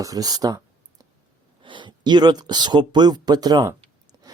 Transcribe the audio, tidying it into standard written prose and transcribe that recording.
Христа. Ірод схопив Петра.